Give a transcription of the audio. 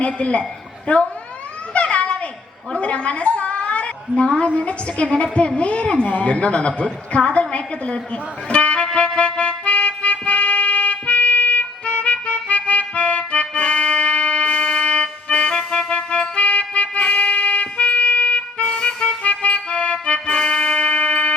நேத்து இல்ல, ரொம்ப நாளாவே ஒருத்தர மனசார நான் நினைச்சிருக்க நினைப்பே வேறங்க. என்ன நினப்பு? காதல் மயக்கத்துல இருக்கேன்.